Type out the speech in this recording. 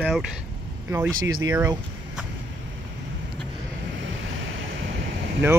Out, and all you see is the arrow. No.